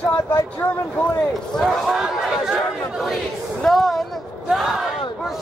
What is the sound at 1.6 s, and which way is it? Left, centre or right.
Chatter, centre.